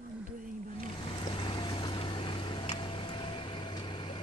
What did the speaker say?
Më duhet një banesë.